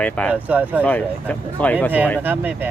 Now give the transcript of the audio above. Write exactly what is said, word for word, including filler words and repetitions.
ป่า เออสร้อยสร้อยสวยครับ สร้อยก็สวย ไม่แพงนะครับไม่แพง。